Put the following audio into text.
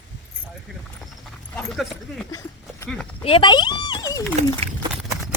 ए बाई.